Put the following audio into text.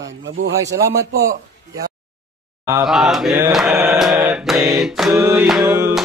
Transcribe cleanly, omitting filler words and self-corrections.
Mabuhay. Salamat po. Happy birthday to you.